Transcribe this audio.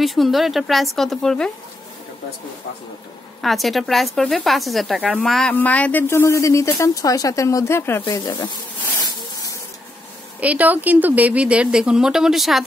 সুন্দর। এটা প্রাইস কত পড়বে? আচ্ছা, এটা প্রাইস পড়বে 5000 টাকা। আর মায়েদের জন্য যদি নিতে চান 6-7-এর মধ্যে আপনারা পেয়ে যাবেন। এটাও কিন্তু বেবিদের, দেখুন মোটামুটি 7।